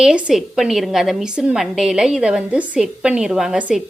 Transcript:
Set பண்ணிடுங்க. அந்த machine மண்டையில் இதை வந்து செட் பண்ணிடுவாங்க. செட்